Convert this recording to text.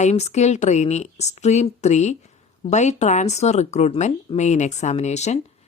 Time Scale Trainee Stream 3 by Transfer Recruitment Main Examination.